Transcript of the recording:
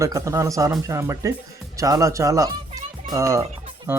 కథనాల సారాంశాన్ని బట్టి చాలా చాలా.